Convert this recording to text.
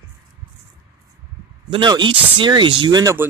But no, each series you end up with